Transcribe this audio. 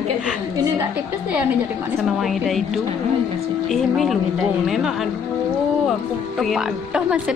Ini nggak tipis ya, yang jadi manis. Sana wangi daidu. Ini lumbung nih, aduh, aku pengen. Patuh masih.